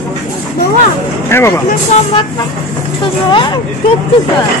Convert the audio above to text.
Baba. He baba. Mesela baktım tadına çok güzel.